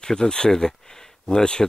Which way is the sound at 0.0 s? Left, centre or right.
Centre.